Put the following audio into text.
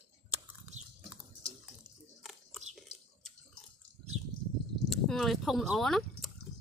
ធំល្អណា។